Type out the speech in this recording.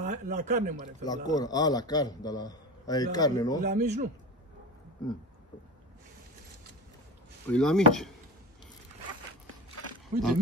La carne mă refer. La carne, la carne, dar la... Aia e carne, nu? La mici nu. Păi la mici. Uite,